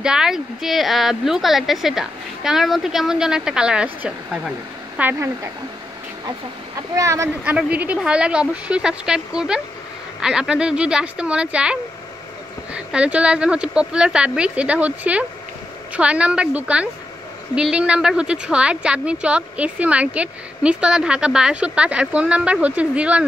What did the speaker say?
Dark যে blue কালারটা, সেটা ক্যামেরার মধ্যে কেমন যেন একটা কালার আসছে। 500। 500 টাকা। আচ্ছা, আপনারা আমার ভিডিওটি ভালো লাগলে অবশ্যই সাবস্ক্রাইব করবেন। আর আপনাদের যদি আসতে মনে চায় তাহলে চলে আসবেন হচ্ছে পপুলার ফ্যাব্রিক্স। এটা হচ্ছে 6 নাম্বার দোকান, বিল্ডিং নাম্বার হচ্ছে 6, চাঁদনি চক, এসি মার্কেট, নিচতলা, ঢাকা 1205। আর ফোন নাম্বার হচ্ছে 01।